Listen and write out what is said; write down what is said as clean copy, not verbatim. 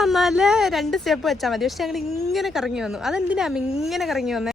വന്നാൽ 2 സ്റ്റെപ്പ് വെച്ചാൽ മതി. പക്ഷെ ഞങ്ങൾ ഇങ്ങനെ കറങ്ങി വന്നു. അതെന്തിനാ ഇങ്ങനെ കറങ്ങി വന്നേ?